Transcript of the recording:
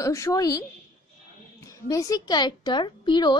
Showing basic character.